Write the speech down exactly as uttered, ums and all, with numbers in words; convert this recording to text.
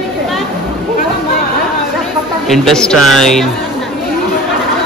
Intestine.